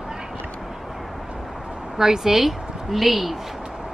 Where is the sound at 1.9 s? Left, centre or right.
Centre.